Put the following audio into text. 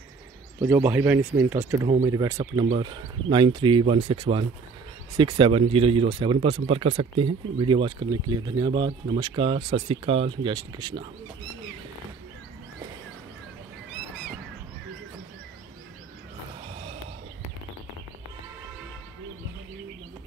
तो जो भाई बहन इसमें इंटरेस्टेड हो, मेरे व्हाट्सअप नंबर 9316167007 पर संपर्क कर सकते हैं। वीडियो वॉच करने के लिए धन्यवाद। नमस्कार, सत श्री अकाल, जय श्री कृष्णा।